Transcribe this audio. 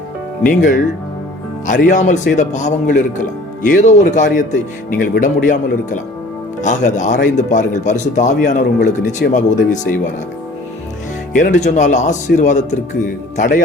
நீங்கள் அறியாமல் செய்த பாவங்கள் இருக்கலாம். ஏதோ ஒரு காரியத்தை நீங்கள் விட முடியாமல் இருக்கலாம். ஆக அதை ஆராய்ந்து பாருங்கள். பரிசுத்த ஆவியானவர் உங்களுக்கு நிச்சயமாக உதவி செய்வாராக. ஏனென்று சொன்னால் ஆசீர்வாதத்திற்கு தடையாக.